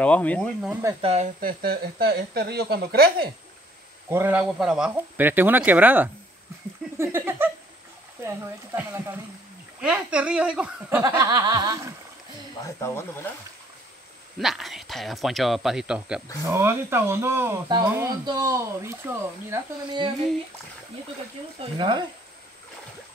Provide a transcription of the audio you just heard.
Abajo, mira. Uy, no, hombre, este río cuando crece, corre el agua para abajo. Pero esta es una quebrada. Espera, voy a quitarme la camisa. Este río, digo. Ah, está hondo, ¿verdad? Nah, está Foncho pasito. No, sí está hondo. Está hondo, bicho. Mira esto que me llega aquí. Y esto que aquí no estoy. Mira, ve.